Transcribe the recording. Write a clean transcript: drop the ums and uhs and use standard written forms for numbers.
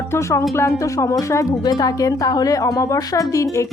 অর্থ সংক্রান্ত সমস্যায় ভুগে থাকেন, তাহলে অমাবস্যার দিন।